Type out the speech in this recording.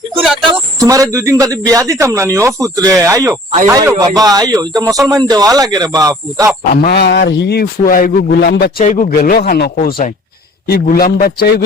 তোমারে 2 দিন বাদে বিয়া দিতাম না নি, ও ফুত রে, আইও, আইও, আইও, বাবা, আইও, ইটা মুসলমান দেওয়া লাগে রে বা ফুত, আও। আমার হি ফুয়া এগু গুলাম বাচ্চা এগু গেল খানো কও চাই। ই গুলাম বাচ্চা এগু।